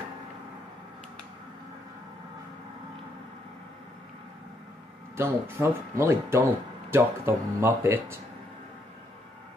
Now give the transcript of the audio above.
Donald Trump? More like Donald Duck the Muppet.